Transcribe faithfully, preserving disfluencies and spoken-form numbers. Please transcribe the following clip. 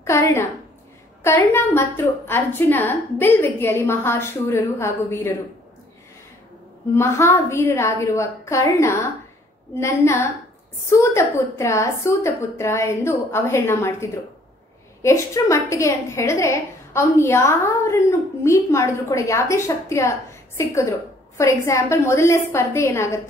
ಕರ್ಣ ಕರ್ಣ ಮತ್ತು ಅರ್ಜುನ ಬಿಲ್ವಿದ್ಯೆಯಲ್ಲಿ ಮಹಾಶೂರರು ಹಾಗೂ ವೀರರು. ಮಹಾವೀರರಾಗಿರುವ ಕರ್ಣ ನನ್ನ ಸೂತಪುತ್ರ ಸೂತಪುತ್ರ ಎಂದು ಅವಹೇಳನ ಮಾಡ್ತಿದ್ರು. ಎಷ್ಟರ ಮಟ್ಟಿಗೆ ಅಂತ ಹೇಳಿದ್ರೆ, ಅವನ್ ಯಾರನ್ನು ಮೀಟ್ ಮಾಡಿದ್ರು ಕೂಡ, ಯಾವುದೇ ಶಕ್ತಿಯ ಸಿಕ್ಕಿದ್ರು, ಫಾರ್ ಎಕ್ಸಾಂಪಲ್ ಮೊದಲನೇ ಸ್ಪರ್ಧೆ ಏನಾಗುತ್ತೆ.